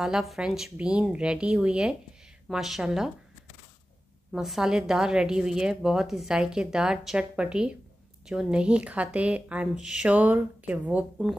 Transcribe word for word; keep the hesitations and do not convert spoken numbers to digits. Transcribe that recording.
French been ready हुई है, माशाल्लाह मसालेदार रेडी हुई है, बहुत ही जायकेदार चटपटी। जो नहीं खाते I am sure कि वो उनको।